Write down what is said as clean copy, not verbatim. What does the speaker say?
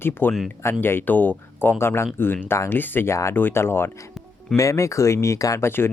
ทธิพลอันใหญ่โต กองกำลังอื่นต่างริษยาโดยตลอด แม้ไม่เคยมีการเผชิญ